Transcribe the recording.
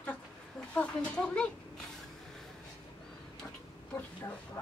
Укпак мени колуна.